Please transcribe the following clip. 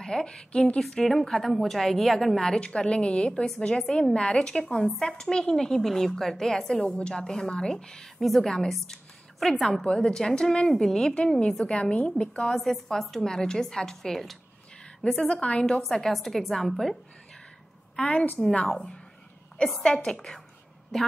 है कि इनकी फ्रीडम ख़त्म हो जाएगी अगर मैरिज कर लेंगे ये, तो इस वजह से ये मैरिज के कॉन्सेप्ट में ही नहीं बिलीव करते, ऐसे लोग हो जाते हैं हमारे misogamist. For example, the gentleman believed in misogamy because his first two marriages had failed. This is a kind of sarcastic example. And now, ascetic. ध्यान